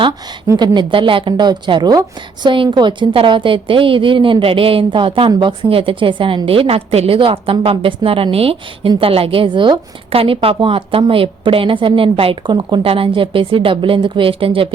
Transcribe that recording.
ఇంకా నిద్ర లేకుండా వచ్చారు. సో ఇంకా వచ్చిన తర్వాత అయితే ఇది నేను రెడీ అయిన తర్వాత అన్బాక్సింగ్ అయితే చేశానండి. నాకు తెలీదు అత్తమ్మ పంపిస్తున్నారని ఇంత లగేజ్. కానీ పాపం అత్తమ్మ ఎప్పుడైనా సరే నేను బయట కొనుక్కుంటానని చెప్పేసి డబ్బులు ఎందుకు వేస్ట్ అని చెప్పి.